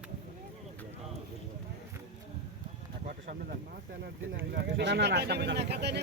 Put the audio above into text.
না না না, সামনে।